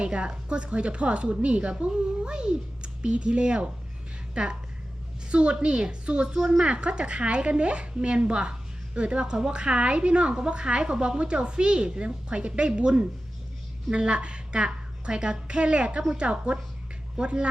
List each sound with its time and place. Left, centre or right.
0.0 s a woman's voice: right